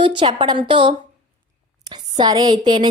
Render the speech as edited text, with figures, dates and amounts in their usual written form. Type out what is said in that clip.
చెప్పడంతో సరే అయితే.